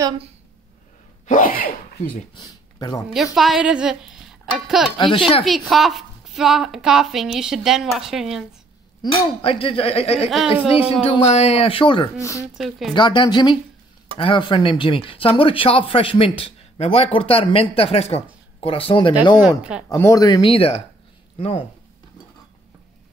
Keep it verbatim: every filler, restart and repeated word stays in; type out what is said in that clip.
Um, Excuse me. Perdón. You're fired as a, a cook. You shouldn't As a chef. Be cough, coughing. You should then wash your hands. No, I did. I, I, I, I sneezed into my uh, shoulder. Mm-hmm, it's okay. Goddamn Jimmy. I have a friend named Jimmy. So I'm going to chop fresh mint. Me voy a cortar menta fresca. Corazón de melón. Cut. Amor de mi vida. No.